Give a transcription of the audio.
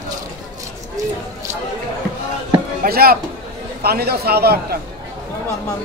ভাই সাহেব, পানি দাও, চা দাও একটা।